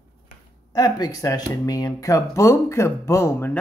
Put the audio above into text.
Epic session, man. Kaboom, kaboom.